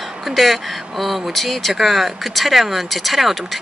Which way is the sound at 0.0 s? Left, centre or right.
Centre.